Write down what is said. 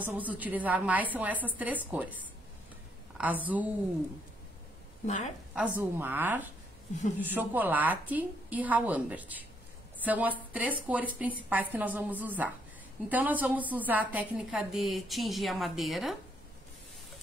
Vamos utilizar mais são essas três cores: azul mar, azul mar, chocolate e Raw Umber. São as três cores principais que nós vamos usar. Então, nós vamos usar a técnica de tingir a madeira.